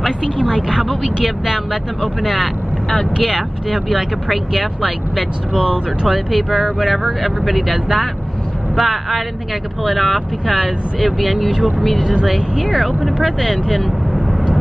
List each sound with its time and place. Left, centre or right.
0.4 s speech: centre
12.0 s speech: centre
12.3 s speech: centre